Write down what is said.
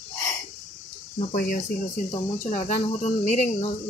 No, pues yo sí lo siento mucho, la verdad, nosotros, miren, no.